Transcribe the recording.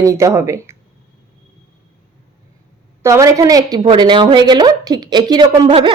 নিতে হবে। তো আমার এখানে একটি ভরে নেওয়া হয়ে গেল। ঠিক একই রকমভাবে।